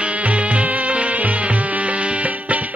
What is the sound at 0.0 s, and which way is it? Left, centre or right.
Music, right.